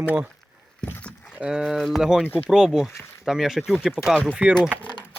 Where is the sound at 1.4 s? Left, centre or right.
Centre.